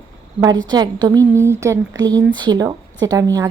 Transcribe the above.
বাড়িটা একদমই neat and clean ছিল, যেটা আমি